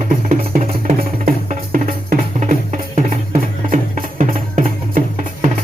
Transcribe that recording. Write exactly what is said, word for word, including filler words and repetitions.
(no speech)